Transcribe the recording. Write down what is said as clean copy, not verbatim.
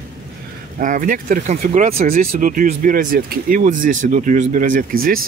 В некоторых конфигурациях здесь идут USB-розетки. И вот здесь идут USB-розетки. Здесь